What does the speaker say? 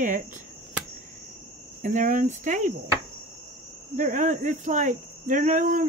And they're unstable. It's like they're no longer.